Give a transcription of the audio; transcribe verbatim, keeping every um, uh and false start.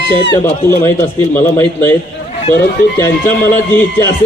इच्छा आहेत त्या बापूला माहीत असतील, मला माहीत नाहीत, परंतु त्यांच्या मनात जी इच्छा असेल.